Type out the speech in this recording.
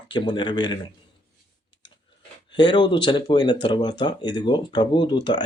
వాక్యము నెరవేరెను. హేరోదు చనిపోయిన తరువాత ఇదిగో, ప్రభువు దూత.